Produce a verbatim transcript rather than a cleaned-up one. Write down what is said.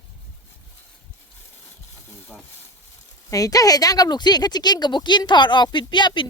เอาตรงนี้ก่อน ไอ้เจ้าเห็นยังกับลูกศิษย์เขาจะกินกับบุกินถอดออกปิดเปี้ยปิด